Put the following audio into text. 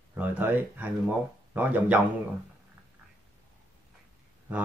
Rồi tới 21 đó, vòng vòng.